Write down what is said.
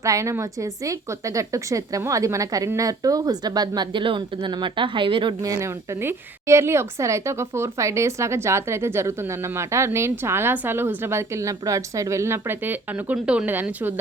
ప్రయాణం వచ్చేసి కొత్తగట్టు క్షేత్రము. అది మన కరీంనగర్ టు హుజురాబాద్ మధ్యలో ఉంటుందన్నమాట. హైవే రోడ్ మీదనే ఉంటుంది. ఇయర్లీ ఒకసారి అయితే ఒక 4-5 డేస్ లాగా జాతర అయితే జరుగుతుందన్నమాట. నేను చాలాసార్లు హుజూరాబాద్కి వెళ్ళినప్పుడు అటు సైడ్ వెళ్ళినప్పుడు అయితే అనుకుంటూ ఉండేదాన్ని చూద్దాం.